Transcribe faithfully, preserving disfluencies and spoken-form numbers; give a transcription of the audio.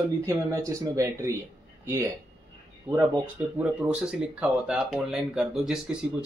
Lithium M H इसमें battery है, ये है पूरा बॉक्स पे पूरा प्रोसेस लिखा होता है, आप ऑनलाइन कर दो जिस किसी को।